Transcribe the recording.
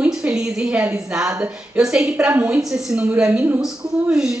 Muito feliz e realizada. Eu sei que para muitos esse número é minúsculo,